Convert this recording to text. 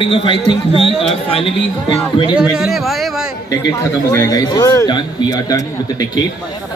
I think we are finally in 2020. Decade खत्म हो गया guys. It's done. We are done with the decade.